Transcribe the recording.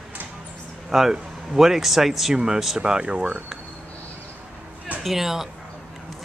What excites you most about your work? You know,